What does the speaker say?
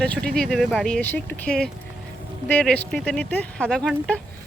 ছুটি দিয়ে দেবে, বাড়ি এসে একটু খেয়ে দিয়ে রেস্ট নিতে নিতে আধা ঘন্টা।